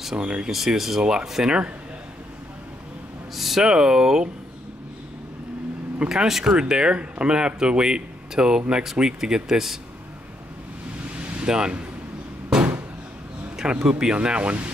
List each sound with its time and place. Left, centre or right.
0.2 s speech: centre
0.5 s speech: centre
3.3 s speech: centre
6.0 s speech: centre
11.4 s speech: centre
13.6 s speech: centre